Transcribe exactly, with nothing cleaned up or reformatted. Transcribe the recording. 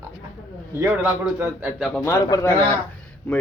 एवढं लाकूड उचल, मार पडत.